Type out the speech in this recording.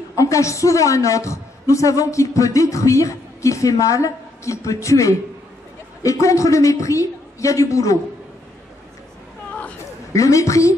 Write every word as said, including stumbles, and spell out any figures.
en cache souvent un autre. Nous savons qu'il peut détruire, qu'il fait mal, qu'il peut tuer. Et contre le mépris, il y a du boulot. Le mépris,